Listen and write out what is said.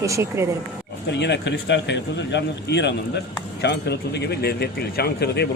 Teşekkür ederim. Dostlar yine kristal kayısıdır. Yalnız İran'ındır. Çankırı tuzu gibi lezzetlidir. Çankırı diye.